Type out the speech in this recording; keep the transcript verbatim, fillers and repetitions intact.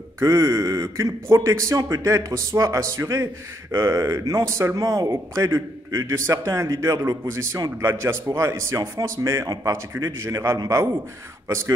Que, qu'une protection peut-être soit assurée, euh, non seulement auprès de, de certains leaders de l'opposition, de la diaspora ici en France, mais en particulier du général Mbaou, parce que